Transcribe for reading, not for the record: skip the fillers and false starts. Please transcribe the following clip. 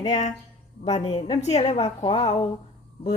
แหน่บัดนี้น้ำเชี่ยเลยว่าขอเอาเบอ